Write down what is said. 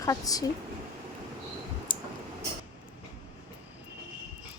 খাচ্ছি।